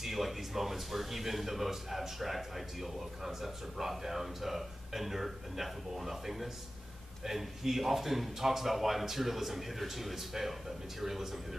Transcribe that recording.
See like these moments where even the most abstract ideal of concepts are brought down to inert, ineffable nothingness. And he often talks about why materialism hitherto has failed, that materialism hitherto